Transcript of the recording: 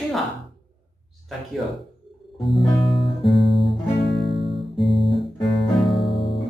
Em Lá. Você tá aqui, ó.